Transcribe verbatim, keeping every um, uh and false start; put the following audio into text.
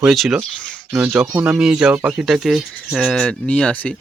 হয়েছিল। যখন আমি এই জাবা পাখিটাকে নিয়ে আসি।